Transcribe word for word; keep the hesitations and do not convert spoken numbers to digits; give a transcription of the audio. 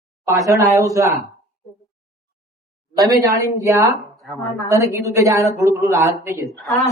પાછળ આવ્યો છે આ. તમે જાણીને ગયા, તને કીધું કે જા, થોડું થોડું રાહત થઈ જશે. હા.